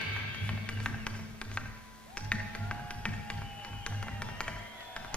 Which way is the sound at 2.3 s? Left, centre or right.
Left.